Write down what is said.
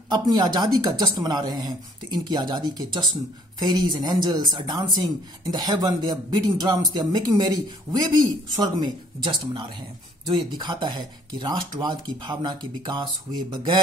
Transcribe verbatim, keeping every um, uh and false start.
अपनी आजादी का जश्न मना रहे हैं। तो इनकी आजादी के जश्न, fairies and angels are dancing in the heaven, they are beating drums, they are making merry, वे भी स्वर्ग में जश्न मना रहे हैं। जो ये दिखाता है कि राष्ट्रवाद की भावना के विकास हुए बगैर।